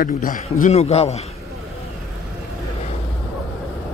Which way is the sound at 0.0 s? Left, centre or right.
Left.